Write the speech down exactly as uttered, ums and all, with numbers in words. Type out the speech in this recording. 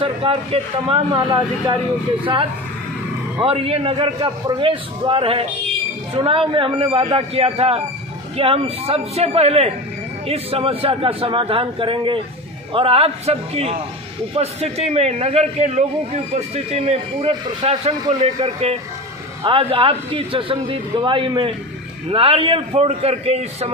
सरकार के तमाम आला अधिकारियों के साथ, और ये नगर का प्रवेश द्वार है। चुनाव में हमने वादा किया था कि हम सबसे पहले इस समस्या का समाधान करेंगे और आप सबकी उपस्थिति में, नगर के लोगों की उपस्थिति में, पूरे प्रशासन को लेकर के आज आपकी चश्मदीद गवाही में नारियल फोड़ करके इस।